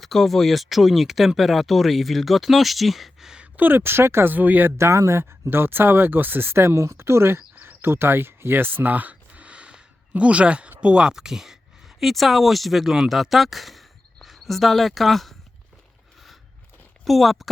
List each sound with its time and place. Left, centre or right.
0.0 s speech: centre
3.6 s speech: right
4.4 s speech: right
4.8 s speech: right
5.5 s speech: right; by 15.4 s centre
17.1 s speech: centre